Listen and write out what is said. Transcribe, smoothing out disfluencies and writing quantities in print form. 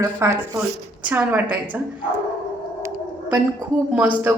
फार छान वाटायचं, पण खूप मस्त.